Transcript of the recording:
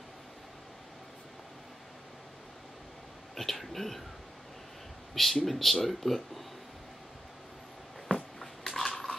I don't know. I'm assuming so, but.